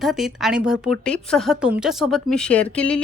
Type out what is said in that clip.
पद्धतीत आणि भरपूर टिप्ससह तुमच्यासोबत मी शेअर केलेली.